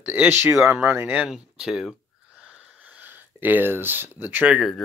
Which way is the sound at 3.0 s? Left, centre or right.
Right.